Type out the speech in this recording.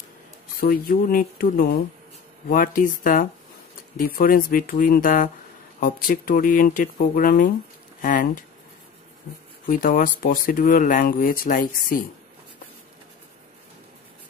So you need to know what is the difference between the object oriented programming and with our procedural language like C.